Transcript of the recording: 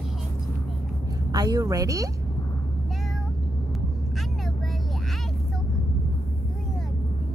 Are you ready? No, I'm not ready. I so doing.